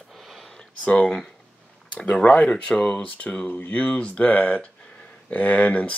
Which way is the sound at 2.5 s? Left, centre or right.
Left.